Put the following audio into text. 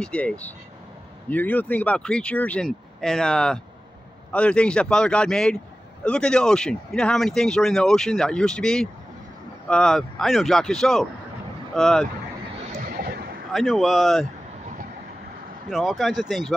Days. You think about creatures and other things that Father God made. Look at the ocean. You know how many things are in the ocean that used to be? I know Jacques Cousteau. I know, you know, all kinds of things.